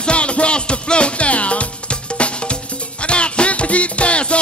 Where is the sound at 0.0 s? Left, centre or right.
Left.